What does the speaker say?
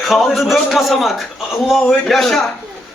Kaldı 4 basamak. Allahu Ekber. Yaşa.